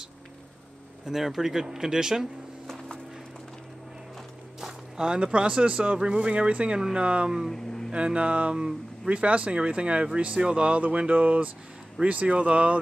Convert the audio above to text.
And they're in pretty good condition. In the process of removing everything and refastening everything, I've resealed all the windows, resealed all